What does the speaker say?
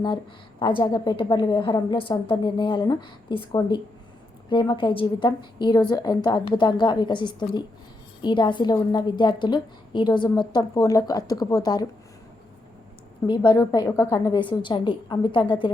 తాజాగా పెట్టుబడుల వ్యవహారంలో సొంత నిర్ణయాలను తీసుకోండి. ప్రేమకై జీవితం ఈరోజు ఎంతో అద్భుతంగా వికసిస్తుంది. ఈ రాశిలో ఉన్న విద్యార్థులు ఈరోజు మొత్తం ఫోన్లకు అతుక్కుపోతారు. మీ బరువుపై ఒక కన్ను వేసి ఉంచండి. అమితంగా.